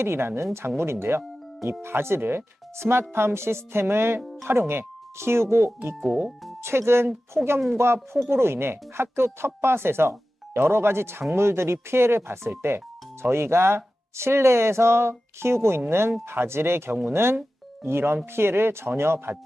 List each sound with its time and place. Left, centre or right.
0.0 s speech: right
4.2 s music: centre
4.4 s speech: right
6.0 s speech: centre
6.6 s speech: right
7.3 s speech: centre
7.8 s speech: right